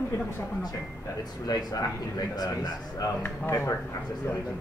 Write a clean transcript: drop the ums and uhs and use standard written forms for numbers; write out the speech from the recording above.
Pinag-usapan natin. It's like acting like a NAS, network access storage.